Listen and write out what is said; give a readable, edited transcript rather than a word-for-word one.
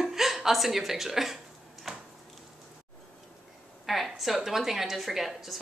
I'll send you a picture. Alright, so the one thing I did forget, just